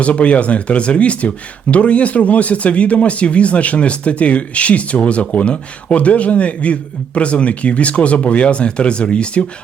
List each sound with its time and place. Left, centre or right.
0.0 s a man's voice: left